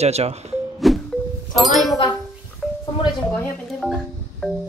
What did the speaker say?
짜자. 정아 이모가 선물해준 거 헤어밴드 해볼까?